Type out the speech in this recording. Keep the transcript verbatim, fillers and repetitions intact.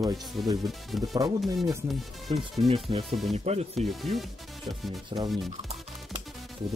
Давайте с водой водопроводной местной. В принципе, местные особо не парятся, ее пьют. Сейчас мы ее сравним с водой.